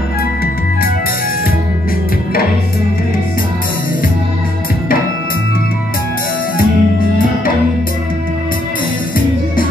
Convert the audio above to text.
(no speech)